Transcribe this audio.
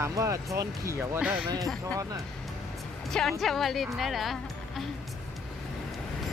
ามว่าช้อนเขียวอะได้ไหมช้อนอ่ะ ช้อนชวลินได้เหรอ?